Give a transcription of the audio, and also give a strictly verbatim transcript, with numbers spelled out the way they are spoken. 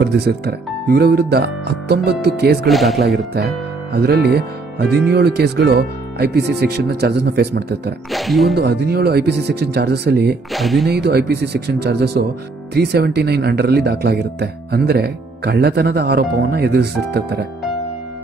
ಸ್ಪರ್ಧಿಸಿರ್ತಾರೆ. ಇವರ ವಿರುದ್ಧ ಹತ್ತೊಂಬತ್ತು ಕೇಸ್ಗಳು ದಾಖಲಾಗಿರುತ್ತೆ. ಅದರಲ್ಲಿ ಹದಿನೇಳು ಕೇಸ್ಗಳು I P C ಸೆಕ್ಷನ್ನ ಚಾರ್ಜಸ್ನ face ಮಾಡ್ತಿರ್ತಾರೆ. ಈ ಒಂದು ಹದಿನೇಳು I P C section charges ಅಲ್ಲಿ ಹದಿನೈದು I P C section charges three seventy nine under ಅಲ್ಲಿ ದಾಖಲಾಗಿರುತ್ತೆ. ಅಂದ್ರೆ ಕಳ್ಳತನದ ಆರೋಪವನ್ನ ಎದುರಿಸಿರ್ತಿರ್ತಾರೆ.